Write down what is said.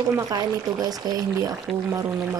Kumakain nito guys, kaya hindi ako marunong.